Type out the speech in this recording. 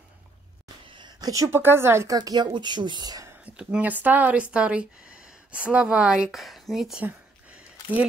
Хочу показать, как я учусь. Тут у меня старый-старый словарик. Видите?